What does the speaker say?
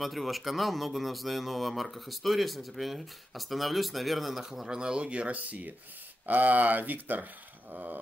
Смотрю ваш канал, много узнаю нового о марках истории. С нетерпением остановлюсь, наверное, на хронологии России. Виктор,